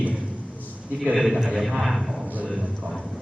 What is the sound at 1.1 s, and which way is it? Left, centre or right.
Speech, centre.